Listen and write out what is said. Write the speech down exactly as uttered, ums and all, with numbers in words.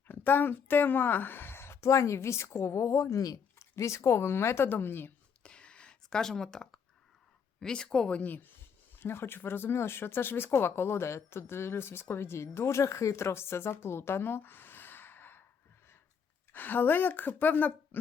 Там тема в плані військового — ні. Військовим методом — ні. Скажімо так. Військово — ні. Я хочу, щоб ви розуміли, що це ж військова колода, я тут дивлюсь військові дії. Дуже хитро все заплутано. Але як певна.